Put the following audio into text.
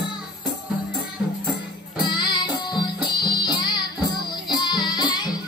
Manusia pujaan.